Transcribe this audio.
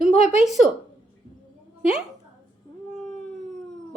তুমি ভয় পাইছো? হ্যাঁ।